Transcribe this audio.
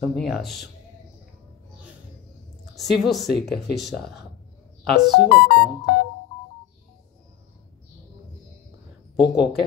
Também acho. Se você quer fechar a sua conta por qualquer